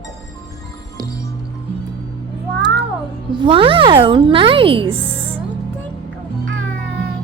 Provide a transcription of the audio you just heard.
Wow, nice.